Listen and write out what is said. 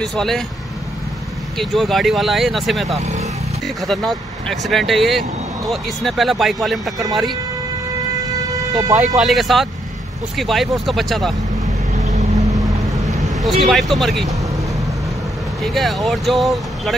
Police वाले कि जो गाड़ी वाला है ये नशे में था। खतरनाक एक्सीडेंट है ये। तो इसने पहले बाइक वाले में टक्कर मारी, तो बाइक वाले के साथ उसकी वाइफ और उसका बच्चा था, तो उसकी वाइफ तो मर गई, ठीक है। और जो लड़का